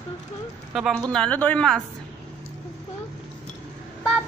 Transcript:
Babam bunlarla doymaz.